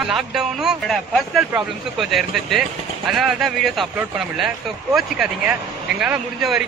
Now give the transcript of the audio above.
லாக்டவுனும் personal ப்ராப்ளம்ஸும் கொஞ்சம் இருந்துச்சு, அதனால தான் வீடியோஸ் அப்லோட் பண்ண முடியல. ஸோ கோச்சிக்காதீங்க, எங்களால் முடிஞ்ச வரைக்கும்.